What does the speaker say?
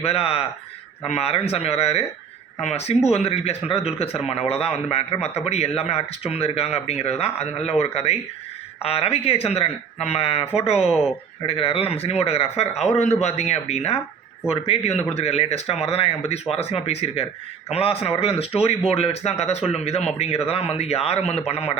பதிலாக நம்ம அரவிந்த் சாமி வராரு. நம்ம சிம்பு வந்து ரீப்ளேஸ் பண்ணுறாரு துல்கர் சல்மான். அவ்வளோதான் வந்து மேட்ரு. மற்றபடி எல்லாமே ஆர்டிஸ்ட்டும் வந்து இருக்காங்க அப்படிங்கிறது தான். அது நல்ல ஒரு கதை. ரவி கே சந்திரன் நம்ம ஃபோட்டோ எடுக்கிறாரு, நம்ம சினிமோட்டோகிராஃபர். அவர் வந்து பார்த்தீங்க அப்படின்னா ஒரு பேட்டி வந்து கொடுத்துருக்காரு. லேட்டஸ்ட்டாக மருதநாயகம் பற்றி சுவாரஸ்யமாக பேசியிருக்காரு. கமலஹாசன் அவர்கள் அந்த ஸ்டோரி போர்டில் வச்சு தான் கதை சொல்லும் விதம் அப்படிங்கிறதெல்லாம் வந்து யாரும் வந்து பண்ண மாட்டாங்க.